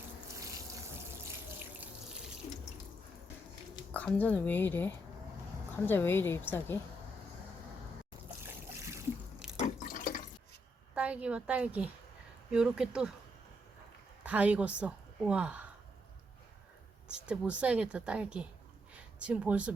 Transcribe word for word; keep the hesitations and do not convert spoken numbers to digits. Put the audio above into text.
감자는 왜 이래? 감자 왜 이래 잎사귀? 딸기와 딸기 요렇게 또 다 익었어. 우와, 진짜 못 살겠다 딸기. 지금 벌써.